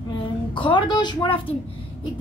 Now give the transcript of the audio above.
کار داشت. ما رفتیم. یک.